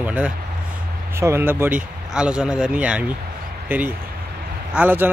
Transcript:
भनेर सबभन्दा बढी आलोचना गर्ने हामी। फेरि आलोचना।